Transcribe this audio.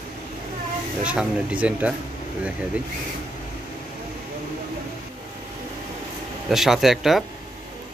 সামনের ডিজাইনটা দেখাই দিই। এর সাথে একটা।